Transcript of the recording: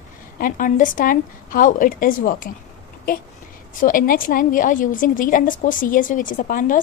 and understand how it is working. Okay, so in next line we are using read underscore CSV, which is a pandas.